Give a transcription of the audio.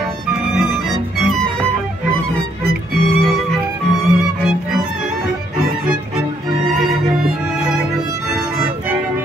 (no speech)